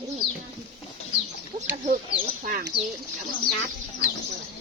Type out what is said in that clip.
กระทึกฟางเทมันกัดเขา